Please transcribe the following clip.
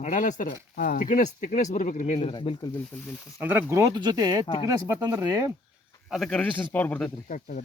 ಅಡಲ್ಲ sir. Thickness thickness ಬರ್ಬೇಕ್ರಿ main ಇದ್ರಾಗ. ಬಿಲ್ಕುಲ್ ಬಿಲ್ಕುಲ್ ಬಿಲ್ಕುಲ್. ಅಂದ್ರೆ growth ಜೊತೆ ಥಿಕ್ನೆಸ್ ಬತ್ತಂದ್ರಿ ಅದಕ್ಕೆ ರೆಸಿಸ್ಟೆನ್ಸ್ ಪವರ್ ಬರ್ತೈತ್ರಿ. ಕರೆಕ್ಟ್ ಅದ.